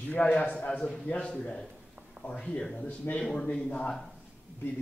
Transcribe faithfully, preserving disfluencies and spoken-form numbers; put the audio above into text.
G I S as of yesterday are here. Now, this may or may not be the